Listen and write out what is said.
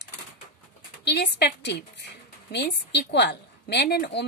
Irrespective means equal. Men and women.